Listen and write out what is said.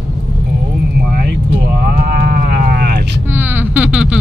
Oh my God.